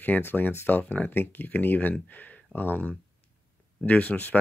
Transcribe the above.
canceling and stuff, and I think you can even do some special.